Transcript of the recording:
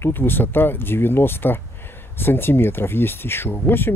Тут высота 90 сантиметров. Есть еще 8.